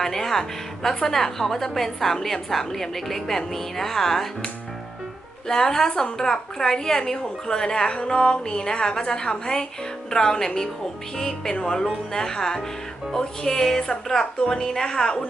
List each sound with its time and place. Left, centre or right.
0.0 s a woman's voice: centre
5.5 s a woman's voice: centre